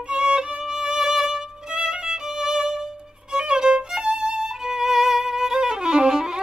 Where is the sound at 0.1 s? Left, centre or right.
Right.